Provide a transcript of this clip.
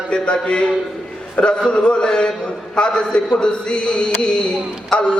থাকে। রাসূল বলেন, হাদিসে কুদসি, আল্লাহ।